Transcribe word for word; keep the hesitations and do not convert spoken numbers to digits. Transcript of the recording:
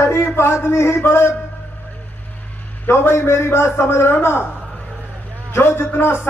शरीफ आदमी ही बड़े, क्यों भाई मेरी बात समझ रहे हो ना? जो जितना।